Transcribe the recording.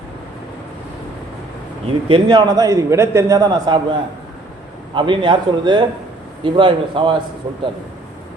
இது தெரிஞ்சவனை தான், இதுக்கு விட தெரிஞ்சால் தான் நான் சாப்பிடுவேன் அப்படின்னு யார் சொல்கிறது? இப்ராஹிம் சவாஸ் சொல்லிட்டாரு.